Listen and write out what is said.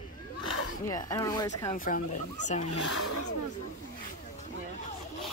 Yeah, I don't know where it's coming from, but it's somewhere here. Yeah.